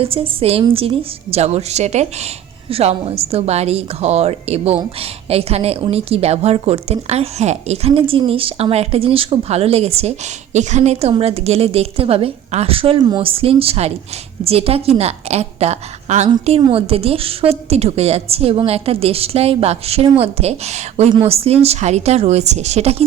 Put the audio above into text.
হচ্ছে সেম জিনিস জগৎ শেঠের সমস্ত বাড়ি ঘর এবং এখানে উনি কি ব্যবহার করতেন। আর হ্যাঁ, এখানে জিনিস আমার একটা জিনিস খুব ভালো লেগেছে, এখানে তোমরা গেলে দেখতে পাবে আসল মসলিন শাড়ি, যেটা কিনা একটা আংটির মধ্যে দিয়ে সত্যি ঢুকে যাচ্ছে এবং একটা দেশলাই বাক্সের মধ্যে ওই মসলিন শাড়িটা রয়েছে, সেটা কিন্তু।